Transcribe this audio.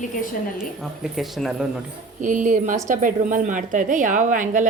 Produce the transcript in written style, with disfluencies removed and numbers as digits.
ಅಪ್ಲಿಕೇಶನಲ್ಲಿ. ಅಪ್ಲಿಕೇಶನಲ್ಲೂ ನೋಡಿ. ಇಲ್ಲಿ ಮಾಸ್ಟರ್ ಬೆಡ್ರೂಮಲ್ಲಿ ಮಾಡ್ತಾ ಇದೆ. ಯಾವ ಆ್ಯಂಗಲ್.